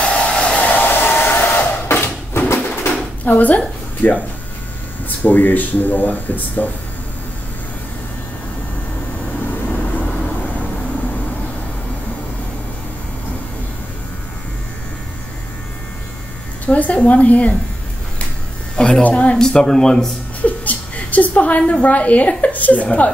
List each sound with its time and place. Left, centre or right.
0.1 s hair dryer: left
0.7 s hair dryer: left
1.9 s a sound: left
3.3 s a woman's voice: left
9.7 s vehicle: left
16.6 s a woman's voice: left
18.8 s speech: centre
19.0 s a woman's voice: left
19.3 s speech: centre
20.4 s a woman's voice: left